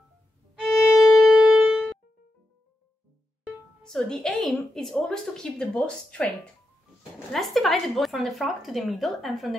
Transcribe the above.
So the aim is always to keep the bow straight. Let's divide the bow from the frog to the middle and from the